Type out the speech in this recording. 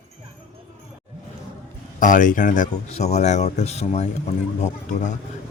আর এইখানে দেখো সকাল 11টার সময় অনেক ভক্তরা।